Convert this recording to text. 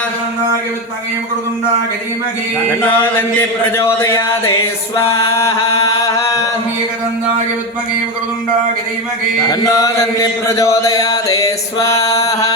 தந்தாய வித்மகே வக்ரதுண்டாய தீமகி. தன்னோ தந்தி பிரச்சோதயாதே ஸ்வாஹா. ஓம் ஏகதந்தாய வித்மகே வக்ரதுண்டாய தீமகி. தன்னோ தந்தி பிரச்சோதயாதே ஸ்வாஹா.